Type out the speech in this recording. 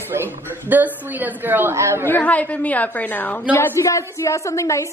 The sweetest girl ever. You're hyping me up right now. No, do you have something nice?